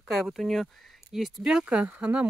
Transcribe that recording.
Такая вот у нее есть бяка, она